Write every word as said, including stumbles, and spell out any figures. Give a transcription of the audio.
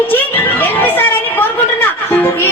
గెలిపిస్తారని కోరుకుంటున్నా. ఈ.